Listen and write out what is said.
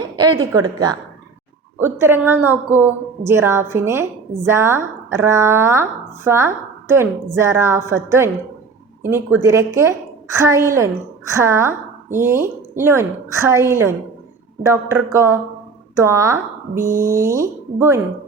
എഴുതി കൊടുക്കുക. ഉത്തരങ്ങൾ നോക്കൂ. ജിറാഫിന് സ റാ ഫ തുൻ, സറാഫത്തുൻ. ഇനി കുതിരക്ക് ഖൈലുൻ, ഖ ഇ ലുൻ, ഖൈലുൻ. ഡോക്ടർക്കോ ത്വാ ബീ ബുൻ.